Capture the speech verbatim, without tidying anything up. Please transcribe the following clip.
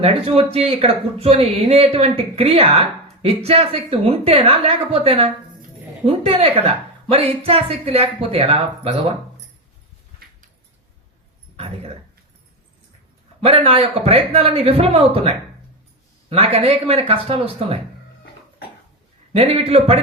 నడిచి వచ్చి ఇక్కడ కూర్చొని వినేటువంటి క్రియ ఇచ్ఛాశక్తి ఉంటేనా లేకపోతేనా? ఉంటేనే కదా. మరి ఇచ్ఛాశక్తి లేకపోతే ఎలా భగవాన్? అది కదా. మరి నా యొక్క ప్రయత్నాలన్నీ విఫలమవుతున్నాయి, నాకు అనేకమైన కష్టాలు వస్తున్నాయి, నేను వీటిలో పడి.